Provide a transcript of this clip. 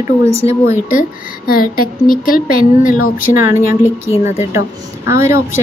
ടൂൾസിൽ പോയിട്ട് technical pen എന്നുള്ള ഓപ്ഷനാണ് ഞാൻ ക്ലിക്ക് ചെയ്യുന്നത് കേട്ടോ. ആ ഒരു ഓപ്ഷൻ.